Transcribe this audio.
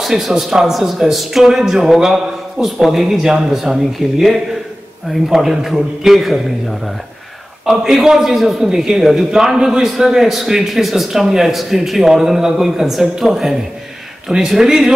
Toxic substances का storage जो होगा उस पौधे की जान बचाने के लिए important role play करने जा रहा है। अब एक और चीज उसमें देखिएगा कि प्लांट में कोई इस तरह का एक्सक्रीटरी सिस्टम या एक्सक्रीटरी ऑर्गन का कोई कंसेप्ट तो है नहीं, तो नेचुरली जो